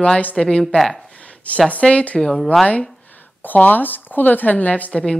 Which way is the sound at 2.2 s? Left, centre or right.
Centre.